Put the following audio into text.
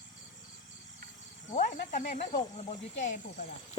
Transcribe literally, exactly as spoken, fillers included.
โอ้ยมันก็แม่นมันหกระบบอยู่แจ้ผู้ไปละ